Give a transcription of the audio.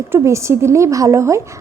একটু বেশি দিলেই ভালো হয়।